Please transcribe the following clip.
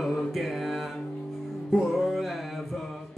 Again, whatever.